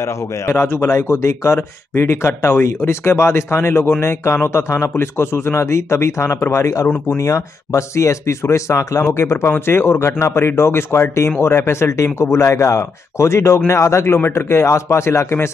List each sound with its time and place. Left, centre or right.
0.0 s speech: left
9.1 s speech: left